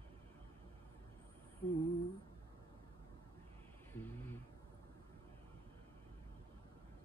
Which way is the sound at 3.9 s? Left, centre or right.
Centre.